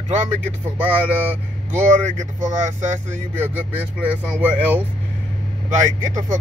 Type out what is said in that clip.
Drummond, get the fuck out of there. Gordon, get the fuck out of Assassin. You be a good bench player somewhere else. Like, get the fuck.